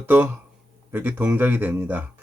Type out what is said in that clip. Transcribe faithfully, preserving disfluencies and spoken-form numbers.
또 이렇게 동작이 됩니다.